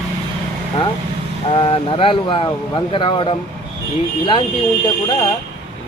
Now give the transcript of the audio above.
నరాలు వంక రావడం, ఇలాంటివి ఉంటే కూడా.